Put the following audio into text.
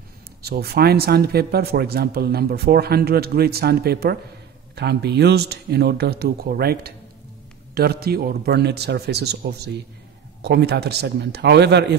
So fine sandpaper, for example, number 400 grit sandpaper, can be used in order to correct dirty or burned surfaces of the commutator segment. However, if